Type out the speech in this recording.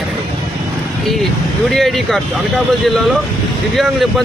ఈ UDID card Anakapalli జిల్లాలో దివ్యాంగుల ఇబ్బంది.